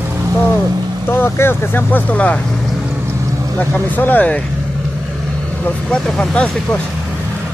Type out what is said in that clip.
Todos aquellos que se han puesto la camisola de los Cuatro Fantásticos.